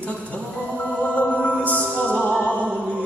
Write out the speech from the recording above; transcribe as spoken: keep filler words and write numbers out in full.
Тогда сказал.